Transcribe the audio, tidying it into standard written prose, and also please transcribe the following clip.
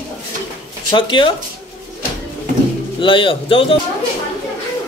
सकियो? ल यो जाऊ जाऊ।